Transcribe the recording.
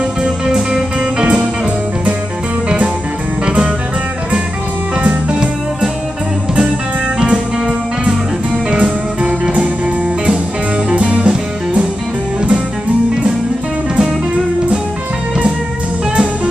(no speech)